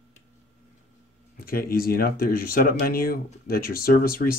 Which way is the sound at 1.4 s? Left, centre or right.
Left.